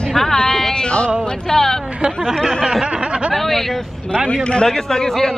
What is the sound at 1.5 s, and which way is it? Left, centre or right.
Speech, centre.